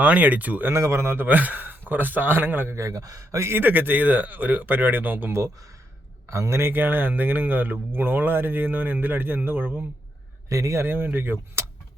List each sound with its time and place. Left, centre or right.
0.0 s speech: right
0.7 s speech: right
2.7 s speech: right
3.5 s speech: right
6.3 s speech: right
6.6 s speech: right
10.5 s speech: right